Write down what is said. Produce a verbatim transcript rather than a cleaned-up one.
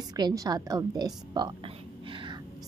Screenshot of this po.